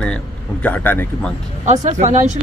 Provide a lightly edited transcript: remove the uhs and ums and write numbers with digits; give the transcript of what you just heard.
ने उनके हटाने की मांग की। और सर, फाइनेंशियल।